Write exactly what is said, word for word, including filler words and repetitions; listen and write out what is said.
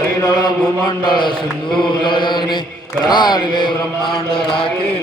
भूमंडळ सिंधू जळगगनी कराडिले ब्रह्मांड राखी.